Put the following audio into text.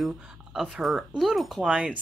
Of her little clients.